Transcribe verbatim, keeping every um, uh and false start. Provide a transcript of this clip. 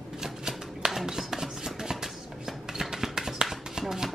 Angels, Holy Spirit, this person normal.